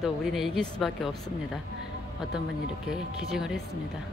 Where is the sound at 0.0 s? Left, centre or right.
Centre.